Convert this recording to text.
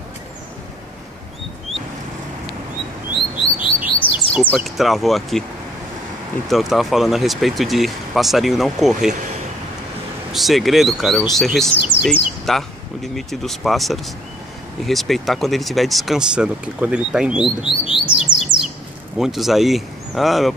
Desculpa que travou aqui. Então, eu tava falando a respeito de passarinho não correr. O segredo, cara, é você respeitar o limite dos pássaros e respeitar quando ele estiver descansando, porque quando ele tá em muda. Muitos aí, ah, meu